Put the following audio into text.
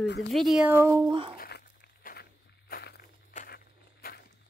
The video.